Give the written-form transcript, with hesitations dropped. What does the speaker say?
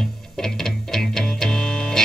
(no speech)